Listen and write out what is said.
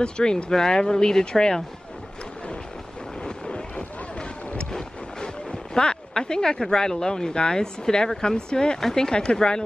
Dreams would I ever lead a trail. But I think I could ride alone, you guys. If it ever comes to it, I think I could ride